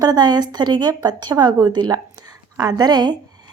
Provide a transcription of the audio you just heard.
ಸಂಪ್ರದಾಯಸ್ಥರಿಗೆ ಪಥ್ಯವಾಗುವುದಿಲ್ಲ. ಆದರೆ.